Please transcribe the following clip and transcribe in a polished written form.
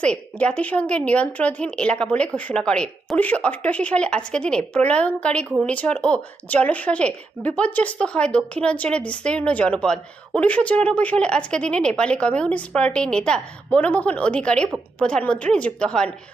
জাতিসংঘের নিয়ন্ত্রণাধীন এলাকা বলে ঘোষণা করে। 1988 সালে আজকের দিনে প্রলয়ঙ্কারী ঘূর্ণিঝড় ও জলোচ্ছ্বাসে বিপর্যস্ত হয় দক্ষিণাঞ্চলের বিস্তীর্ণ জনপদ। 1994 সালে আজকের দিনে নেপালি কমিউনিস্ট পার্টির নেতা মনমোহন অধিকারী প্রধানমন্ত্রী নিযুক্ত হন।